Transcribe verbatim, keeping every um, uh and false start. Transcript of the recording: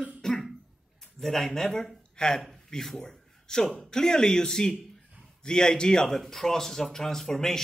that I never had before. So clearly you see the idea of a process of transformation.